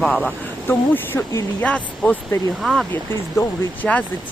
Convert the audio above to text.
Тому що Ілля спостерігав якийсь довгий час за